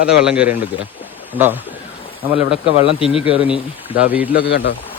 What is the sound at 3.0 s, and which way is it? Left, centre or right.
Speech, centre.